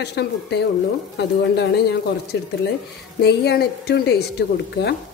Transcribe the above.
കഷ്ണം പുട്ടേ ഉള്ളൂ, അതുകൊണ്ടാണ് ഞാൻ കുറച്ചെടുത്തുള്ളത്. നെയ്യാണ് ഏറ്റവും ടേസ്റ്റ് കൊടുക്കുക.